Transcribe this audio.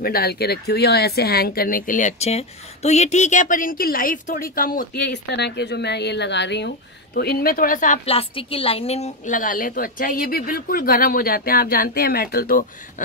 में डाल के रखी हुई है और ऐसे हैंग करने के लिए अच्छे हैं, तो ये ठीक है। पर इनकी लाइफ थोड़ी कम होती है इस तरह के जो मैं ये लगा रही हूँ, तो इनमें थोड़ा सा आप प्लास्टिक की लाइनिंग लगा लें तो अच्छा है। ये भी बिल्कुल गर्म हो जाते हैं, आप जानते हैं मेटल तो